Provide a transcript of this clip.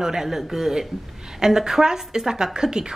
Know that look good. And the crust is like a cookie